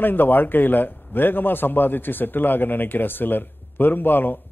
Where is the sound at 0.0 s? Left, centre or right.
Left.